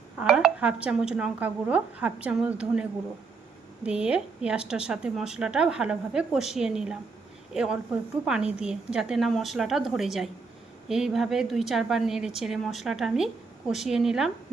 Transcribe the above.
আর half চামচ লঙ্কা গুঁড়ো, half চামচ ধনে গুঁড়ো দিয়ে পেঁয়াজটার সাথে মশলাটা ভালোভাবে কষিয়ে নিলাম অল্প একটু পানি দিয়ে, যাতে না মশলাটা ধরে যায়। এইভাবে 2-4 বার নেড়ে চেড়ে মশলাটা আমি কষিয়ে নিলাম।